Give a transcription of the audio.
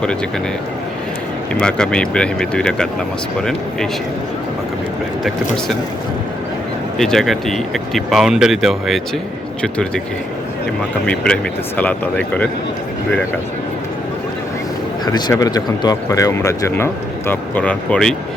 করে যেখানে এই মাকামে ইব্রাহিমে 2 রাকাত নামাজ পড়েন, এই সে মাকামে ইব্রাহিম দেখতে পাচ্ছেন। এই জায়গাটি একটি বাউন্ডারি দেওয়া হয়েছে চতুর্দিকে। এই মাকামে ইব্রাহিমেতে সালাত আদায় করেন 2 রাকাত। হাজী সাহেবরা যখন তোয়াফ করে উমরার জন্য, তোয়াফ করার পরেই।